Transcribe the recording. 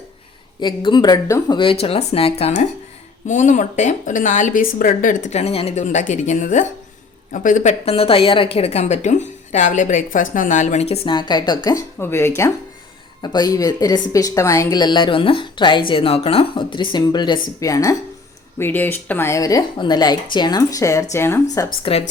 എഗ്ഗും ബ്രെഡും ഉപയോഗിച്ചുള്ള സ്നാക്കാണ്. 3 മുട്ടയും ഒരു 4 പീസ് ബ്രെഡും എടുത്തിട്ടാണ് ഞാനിത് ഉണ്ടാക്കിയിരിക്കുന്നത്. അപ്പോൾ ഇത് പെട്ടെന്ന് തയ്യാറാക്കി എടുക്കാൻ പറ്റും. രാവിലെ ബ്രേക്ക്ഫാസ്റ്റിനോ 4 മണിക്ക് സ്നാക്കായിട്ടൊക്കെ ഉപയോഗിക്കാം. അപ്പോൾ ഈ റെസിപ്പി ഇഷ്ടമായെങ്കിൽ എല്ലാവരും ഒന്ന് ട്രൈ ചെയ്ത് നോക്കണം. ഒത്തിരി സിമ്പിൾ റെസിപ്പിയാണ്. വീഡിയോ ഇഷ്ടമായവർ ഒന്ന് ലൈക്ക് ചെയ്യണം, ഷെയർ ചെയ്യണം, സബ്സ്ക്രൈബ്.